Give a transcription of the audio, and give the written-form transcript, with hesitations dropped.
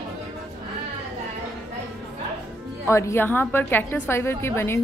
और यहाँ पर कैक्टस फाइबर के बने।